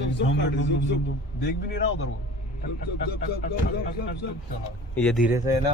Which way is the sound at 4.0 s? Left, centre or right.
Left.